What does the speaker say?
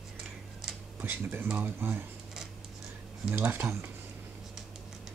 Pushing a bit more with my left hand.